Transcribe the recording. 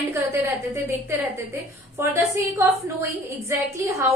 करते रहते थे, देखते रहते थे, for the sake of knowing exactly how।